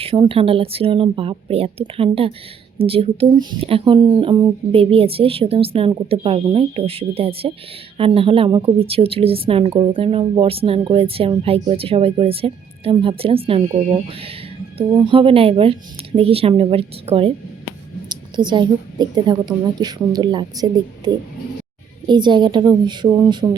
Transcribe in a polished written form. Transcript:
ভীষণ ঠান্ডা লাগছিল না, বাপরে এত ঠান্ডা। যেহেতু এখন আমার বেবি আছে সেহেতু আমি স্নান করতে পারবো না, একটু অসুবিধা আছে। আর না হলে আমার খুব ইচ্ছে হচ্ছিলো যে স্নান করবো, কারণ আমার বর স্নান করেছে, আমার ভাই করেছে, সবাই করেছে। তো আমি ভাবছিলাম স্নান করবো, তো হবে না এবার, দেখি সামনেবার কী করে। তো যাই হোক, দেখতে থাকো তোমরা কি সুন্দর লাগছে দেখতে। এই জায়গাটারও ভীষণ সুন্দর।